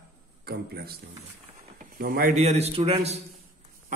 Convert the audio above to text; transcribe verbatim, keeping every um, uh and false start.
complex number. Now my dear students,